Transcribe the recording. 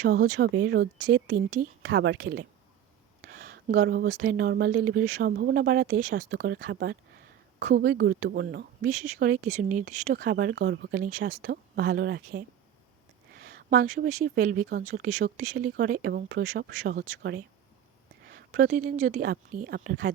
সহজ হবে রোজ যে তিনটি খাবার খেলে। গর্ভাবস্থায় নর্মাল ডেলিভারির সম্ভাবনা বাড়াতে স্বাস্থ্যকর খাবার খুবই গুরুত্বপূর্ণ। বিশেষ করে কিছু নির্দিষ্ট খাবার গর্ভকালীন স্বাস্থ্য ভালো রাখে। মাংসপেশি পেলভিক অঞ্চলকে শক্তিশালী করে এবং প্রসব সহজ করে। প্রতিদিন যদি আপনি আপনার খাদ্য